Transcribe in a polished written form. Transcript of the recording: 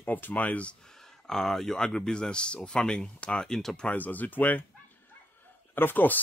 Optimize your agribusiness or farming enterprise, as it were. And of course,